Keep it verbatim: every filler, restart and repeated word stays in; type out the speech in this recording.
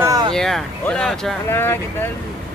Yeah. Hola. Hola, ¿qué tal?